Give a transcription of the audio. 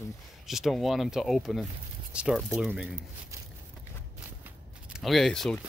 Just don't want them to open and start blooming. Okay, so